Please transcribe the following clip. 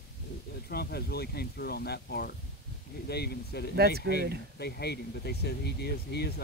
Trump has really came through on that part. They even said it. That's good. They hate him, but they said he is.